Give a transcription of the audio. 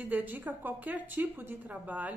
Dedica a qualquer tipo de trabalho.